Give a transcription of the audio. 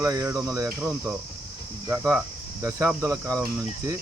700 ఎకరంతో గత దశాబ్దాల కాలం నుంచి.